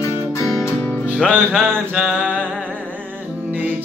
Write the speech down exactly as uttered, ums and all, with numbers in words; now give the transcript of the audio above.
Sometimes I need.